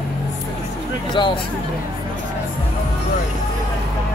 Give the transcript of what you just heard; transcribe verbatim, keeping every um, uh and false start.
It's awesome.